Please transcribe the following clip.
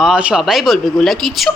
সবাই বলবে গোলা কিচ্ছু।